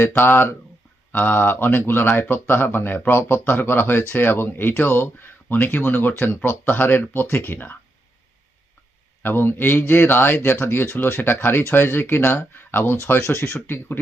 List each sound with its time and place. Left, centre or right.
0.0 s speech: left
9.2 s speech: left